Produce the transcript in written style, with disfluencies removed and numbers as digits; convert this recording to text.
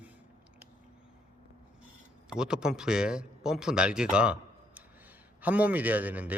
워터펌프의 펌프 날개가 한 몸이 돼야 되는데.